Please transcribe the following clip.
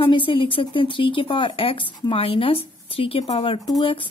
हम इसे लिख सकते हैं 3 के power x minus 3 के पावर 2x।